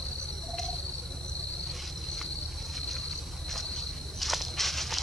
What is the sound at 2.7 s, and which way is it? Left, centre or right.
Cricket, centre.